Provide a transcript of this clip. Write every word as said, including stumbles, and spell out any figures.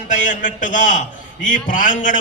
అన్నట్టుగా ఈ ప్రాంగణం.